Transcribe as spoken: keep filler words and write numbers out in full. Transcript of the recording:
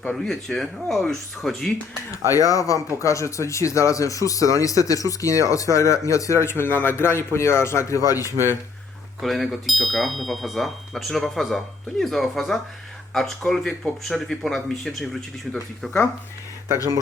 Parujecie? O, już schodzi. A ja wam pokażę, co dzisiaj znalazłem w szóstce. No niestety szóstki nie, otwiera, nie otwieraliśmy na nagraniu, ponieważ nagrywaliśmy kolejnego TikToka. Nowa faza. Znaczy nowa faza. To nie jest nowa faza, aczkolwiek po przerwie ponadmiesięcznej wróciliśmy do TikToka. Także